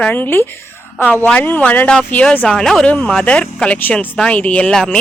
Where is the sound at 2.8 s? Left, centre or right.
Left.